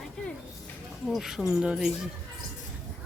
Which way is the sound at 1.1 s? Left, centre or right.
Centre.